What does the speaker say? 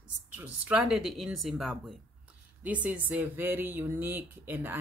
Stranded in Zimbabwe. This is a very unique and